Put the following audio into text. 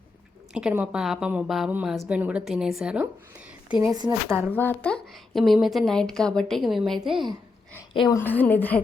ఇక్కడ మా పాప, మా బాబు, మా హస్బెండ్ కూడా తినేశారు. తినేసిన తర్వాత ఇక మేమైతే నైట్ కాబట్టి ఇక మేమైతే ఏముండదు, నిద్ర.